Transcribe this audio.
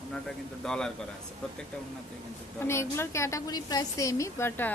ওনাটা কিন্তু ডলার করা আছে, প্রত্যেকটা ওনাতে কিন্তু মানে এগুলোর ক্যাটাগরি প্রায় সেমই, বাট।